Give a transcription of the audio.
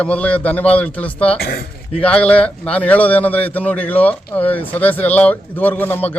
ಮೊದಲಿಗೆ ಧನ್ಯವಾದಗಳು ತಿಳಿಸ್ತಾ, ಈಗಾಗಲೇ ನಾನು ಹೇಳೋದೇನೆಂದರೆ, ಹಿತನುಡಿಗಳು ಸದಸ್ಯರೆಲ್ಲ ಇದುವರೆಗೂ ನಮ್ಮ.